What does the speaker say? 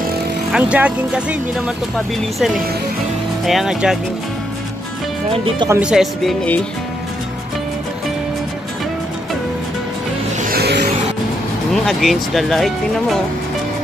Ang jogging kasi hindi naman to pabilisan eh. Kaya nga jogging. Nandito kami sa SBMA. Against the light. Tingnan mo oh.